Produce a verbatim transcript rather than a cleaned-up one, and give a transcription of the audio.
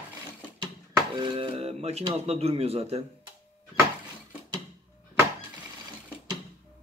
Ee, makine altında durmuyor zaten.